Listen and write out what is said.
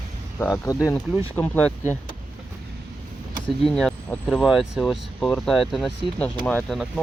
Так, один ключ в комплекті. Сидіння відкривається, ось повертаєте на сід, нажимаєте на кнопку.